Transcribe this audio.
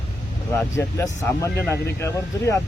राज्यातल्या सामान्य नागरिकावर जरी.